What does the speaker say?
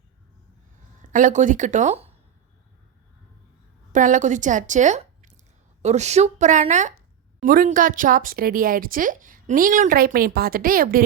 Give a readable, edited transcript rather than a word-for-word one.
நல்லா கொதிக்கட்டும். இப்போ நல்லா கொதிச்சாச்சு. ஒரு சூப்பரான முருங்காய் சாப்ஸ் ரெடி ஆயிடுச்சு. நீங்களும் ட்ரை பண்ணி பார்த்துட்டு எப்படி